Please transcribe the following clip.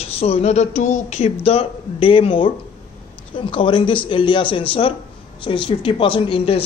So in order to keep the day mode, so I'm covering this LDR sensor. So it's 50% intensity.